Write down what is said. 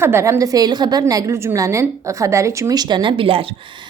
Xəbər, həm də feili xəbər nəqli cümlənin xəbəri kimi işlənə bilər.